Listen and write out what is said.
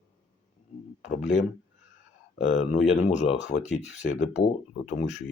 проблем. Ну, я не можу охватити все депо, тому що.